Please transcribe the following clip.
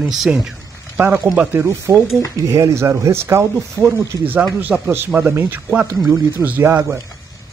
Incêndio. Para combater o fogo e realizar o rescaldo, foram utilizados aproximadamente 4.000 litros de água.